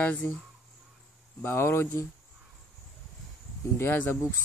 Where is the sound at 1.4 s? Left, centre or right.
Left.